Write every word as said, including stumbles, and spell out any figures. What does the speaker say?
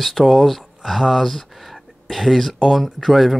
Stores has his own driving.